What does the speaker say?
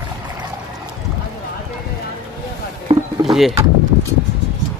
ये।